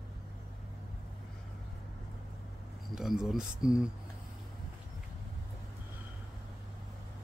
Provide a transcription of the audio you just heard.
Und ansonsten